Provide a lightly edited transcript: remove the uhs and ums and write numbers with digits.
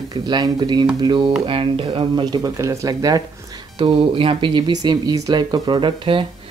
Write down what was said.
Lime green, blue and multiple colours like that. तो यहाँ पे ये भी same ease life का प्रोडक्ट है।